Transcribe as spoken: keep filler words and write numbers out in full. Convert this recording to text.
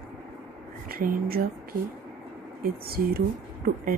Range of k is zero to n.